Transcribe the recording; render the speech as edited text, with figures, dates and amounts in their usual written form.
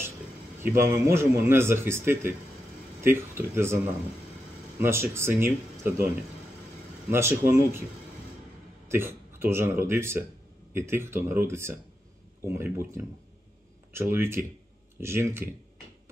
Хіба ми можемо не захистити тих, хто йде за нами, наших синів та доньок, наших онуків, тих, хто вже народився, і тих, хто народиться у майбутньому? Чоловіки, жінки.